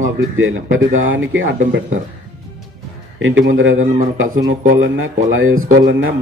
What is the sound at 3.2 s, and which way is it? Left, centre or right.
Speech, right.